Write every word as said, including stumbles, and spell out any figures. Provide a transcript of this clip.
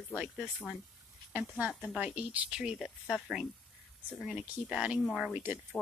Like this one and plant them by each tree that's suffering. So we're gonna keep adding more. We did four.